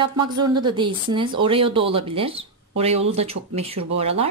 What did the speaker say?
Yapmak zorunda da değilsiniz. Oreo da olabilir. Oreo'lu da çok meşhur bu aralar.